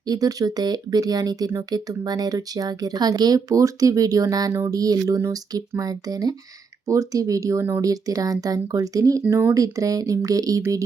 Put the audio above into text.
ಇದ್ರ ಜೊತೆ ಬಿರಿಯಾನಿ ತಿನ್ನೋಕೆ ತುಂಬಾ ರುಚಿಯಾಗಿರುತ್ತೆ. ಹಾಗೆ ಪೂರ್ತಿ ವಿಡಿಯೋನ ನೋಡಿ, ಎಲ್ಲೂ ಸ್ಕಿಪ್ ಮಾಡ್ದೇನೆ ಪೂರ್ತಿ ವಿಡಿಯೋ ನೋಡಿರ್ತೀರಾ ಅಂತ ಅಂದ್ಕೊಳ್ತೀನಿ. ನೋಡಿದರೆ ನಿಮಗೆ ಈ ವಿಡಿಯೋ.